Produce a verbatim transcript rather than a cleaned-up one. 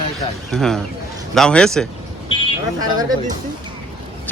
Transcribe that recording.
হ্যাঁ, দাম হয়েছে?